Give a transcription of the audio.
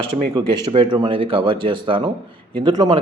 First మీకు guest bedroom అనేది cover చేస్తాను. ఇందులో మనకి.